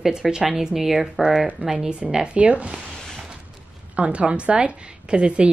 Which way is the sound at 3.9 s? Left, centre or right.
Right.